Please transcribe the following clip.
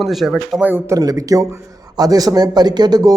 സംബന്ധിച്ച് വ്യക്തമായ ഉത്തരം ലഭിക്കൂ. അതേസമയം പരിക്കേറ്റ.